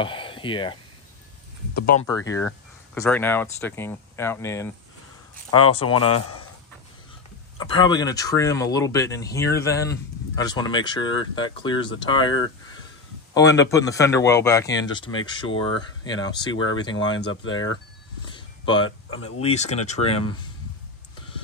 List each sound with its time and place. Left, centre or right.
0.0 s speech: centre
1.8 s speech: left
2.0 s speech: centre
5.9 s a man's voice: left
7.5 s speech: centre
17.2 s speech: left
17.5 s speech: centre
18.2 s a sound: centre
18.9 s speech: left
19.4 s speech: left